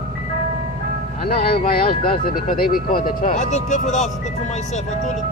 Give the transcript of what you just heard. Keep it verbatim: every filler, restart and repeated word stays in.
I know everybody else does it because they record the truck. I don't care for that. I take for myself. I told you.